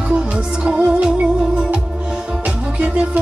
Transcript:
Cunoscut. Un buchet de flori.